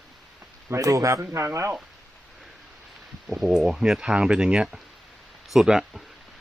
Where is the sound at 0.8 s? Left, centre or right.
Right.